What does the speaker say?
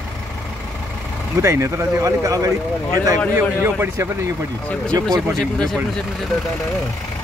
उता हिँड्ने त अलिक अगाडि यता योपट्टि सेपट्टि योपट्टि यो पोलपट्टि।